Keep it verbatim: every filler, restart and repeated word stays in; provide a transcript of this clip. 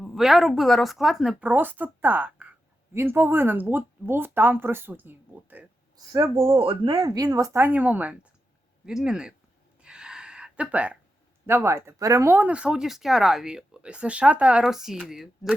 Я робила розклад не просто так. Він повинен був, був там присутній бути. Все було одне, він в останній момент відмінив. Тепер давайте. Перемовини в Саудівській Аравії, С Ш А та Росії. До